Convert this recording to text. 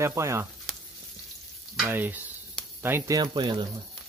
Apanhar. Mas tá em tempo ainda.